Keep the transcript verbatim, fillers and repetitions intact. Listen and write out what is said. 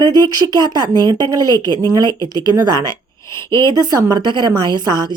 പ്രതീക്ഷിക്കാത്ത നേട്ടങ്ങളിലേക്ക് നിങ്ങളെ എത്തിക്കുന്നതാണ്. ഏത് സമ്മർദ്ദകരമായ സാഹചര്യം.